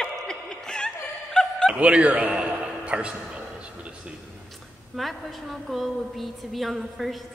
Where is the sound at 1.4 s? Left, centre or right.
Centre.